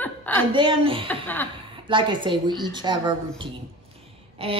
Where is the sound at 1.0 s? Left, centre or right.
Centre.